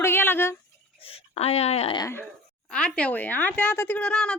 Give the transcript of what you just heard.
कुठे गेला ग? I I I I, आत्या होय, आत्या आता तिकडं रानात.